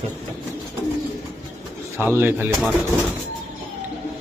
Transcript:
ছাড়লে খালি মারে।